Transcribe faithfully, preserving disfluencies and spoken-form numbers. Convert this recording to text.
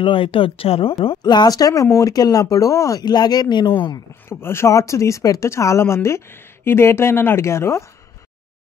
అయితే వచ్చారు. Last time మేము ఊరికి వెళ్ళినప్పుడు ఇలాగే నేను షార్ట్స్ తీసి పెడితే చాలామంది ఇది ఏ ట్రైన్ అని అడిగారు.